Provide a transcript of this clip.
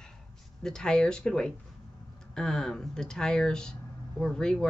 The tires could wait. The tires were reworked.